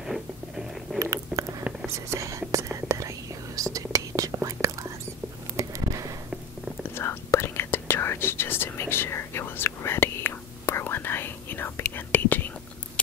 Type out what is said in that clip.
This is a headset that I use to teach my class. So I was putting it to charge just to make sure it was ready for when I, you know, began teaching.